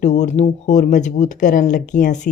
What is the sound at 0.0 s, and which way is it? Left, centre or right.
Speech, left.